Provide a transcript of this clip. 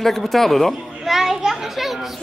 Lekker betalen dan? Maar ik heb geen centjes.